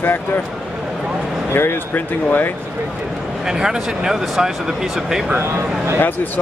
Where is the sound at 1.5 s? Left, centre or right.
Left.